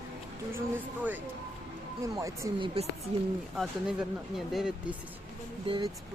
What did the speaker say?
Дуже не стоїть. Немає ціни, безцінні. А, то, мабуть, ні, 9 тисяч. 9 з